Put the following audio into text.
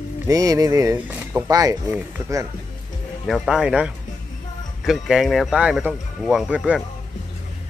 นี่นี่นี่ตรงป้ายนี่เพื่อนๆแนวใต้นะ เครื่องแกงแนวใต้ไม่ต้องห่วงเพื่อนๆ